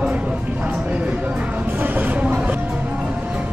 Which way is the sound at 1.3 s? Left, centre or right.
Right.